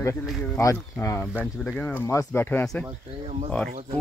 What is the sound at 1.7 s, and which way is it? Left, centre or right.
Speech, centre.